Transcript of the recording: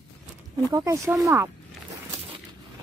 Mình có cây số 1.